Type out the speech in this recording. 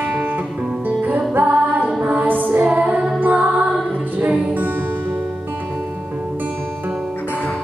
Goodbye, my Santa Monica dream.